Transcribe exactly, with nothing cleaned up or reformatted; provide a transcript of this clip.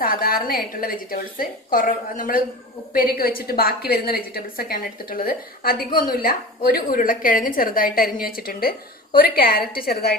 സാധാരണയായിട്ടുള്ള vegetables, കുറ നമ്മൾ ഉപ്പേരിയൊക്കെ വെച്ചിട്ട് ബാക്കി വരുന്ന വെജിറ്റബിൾസ് ഒക്കെയാണ് എടുത്തിട്ടുള്ളത്. അധികമൊന്നുമില്ല. ഒരു ഉരുളക്കിഴങ്ങ് ചെറുതായിട്ട് അരിഞ്ഞു വെച്ചിട്ടുണ്ട്, ഒരു ക്യാരറ്റ് ചെറുതായിട്ട്.